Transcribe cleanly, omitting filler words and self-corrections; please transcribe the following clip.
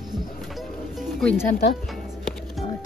Quinn छ नि त।